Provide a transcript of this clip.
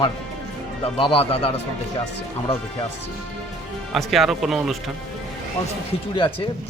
আমার বাবা দাদারা সব দেখে আসছে, আমরাও দেখে আসছি। আজকে আরও কোনো অনুষ্ঠান? মানুষের খিচুড়ি আছে।